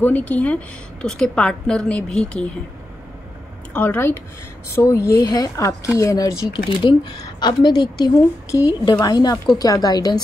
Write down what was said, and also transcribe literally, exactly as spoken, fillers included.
ने की हैं तो उसके पार्टनर ने भी की हैं। ऑल राइट, सो ये है आपकी ये एनर्जी की रीडिंग। अब मैं देखती हूँ कि डिवाइन आपको क्या गाइडेंस।